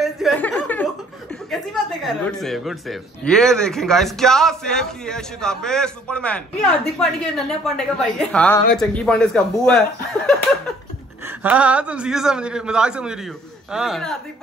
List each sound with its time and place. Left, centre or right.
0.0 s chuckle: centre
1.5 s a man's voice: centre